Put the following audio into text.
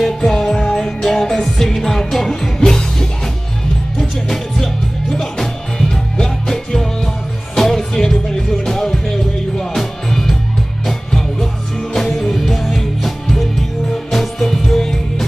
But I ain't never seen a woman. Come on, put your hands up, come on. Rock with your life. I want to see everybody doing it. I don't care where you are. I watch you late at night when you were most afraid.